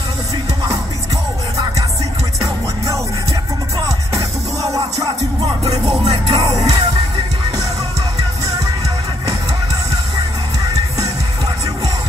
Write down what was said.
On the street, but my heart beats cold. I got secrets no one knows. Death from above, death from below. I try to run, but it won't let go. Everything we ever loved is buried under the grave of pretty. What you want?